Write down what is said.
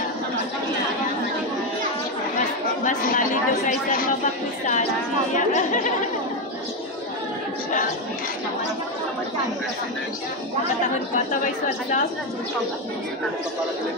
Mas malido kaysa mabakwisan siya. Katahon pa tabay suwat.